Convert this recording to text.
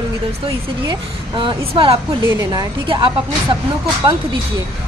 दोस्तों, इसीलिए इस बार आपको ले लेना है, ठीक है। आप अपने सपनों को पंख दीजिए।